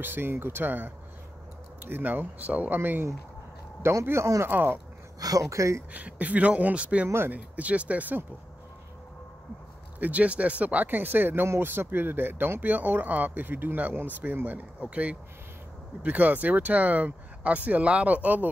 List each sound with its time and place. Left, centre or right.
0.0 s speech: right
3.8 s speech: right
4.5 s speech: right
5.2 s speech: right
5.9 s speech: right
9.9 s speech: right
11.4 s speech: right
11.7 s speech: right